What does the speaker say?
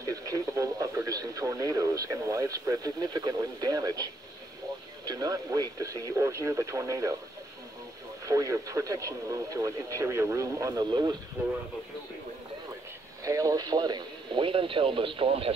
Is capable of producing tornadoes and widespread significant wind damage. Do not wait to see or hear the tornado. For your protection, move to an interior room on the lowest floor of a building. Wind damage, hail or flooding. Wait until the storm has